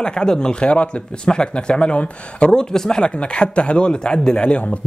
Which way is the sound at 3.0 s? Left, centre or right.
Left.